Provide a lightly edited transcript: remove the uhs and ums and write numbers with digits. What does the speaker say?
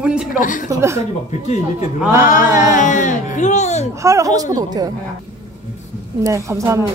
문제가 없어. 갑자기 막 100개, 200개 늘어나. 아, 그런 하고 싶어도 못해요. 네, 감사합니다.